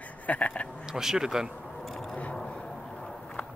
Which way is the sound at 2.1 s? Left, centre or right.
Left.